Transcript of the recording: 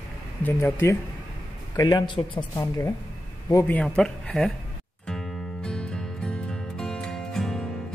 जनजातीय कल्याण शोध संस्थान जो है वो भी यहाँ पर है।